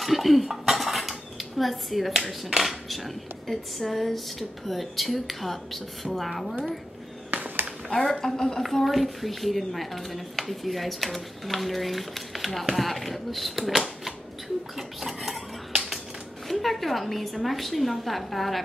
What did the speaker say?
Let's see the first instruction. It says to put 2 cups of flour. I've already preheated my oven if you guys were wondering about that, but let's just put 2 cups of flour. Fun fact about me is I'm actually not that bad at